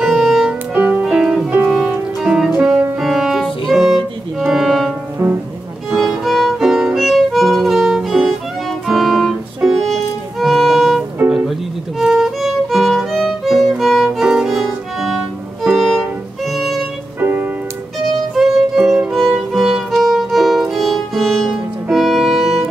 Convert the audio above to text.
佢呢啲都會。